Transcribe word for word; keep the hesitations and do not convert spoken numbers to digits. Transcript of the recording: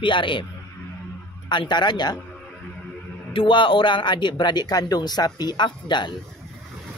P R M. Antaranya, dua orang adik-beradik kandung Shafie Apdal.